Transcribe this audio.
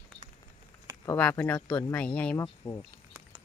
เพราะว่าเพิ่นเอาต้นไม้ใหญ่มาปลูก